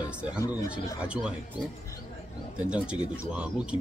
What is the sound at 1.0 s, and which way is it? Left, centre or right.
Speech, centre.